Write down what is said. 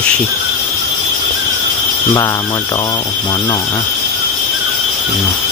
Bà mà đó món nọ á.